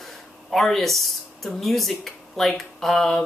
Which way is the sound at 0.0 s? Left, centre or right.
Centre.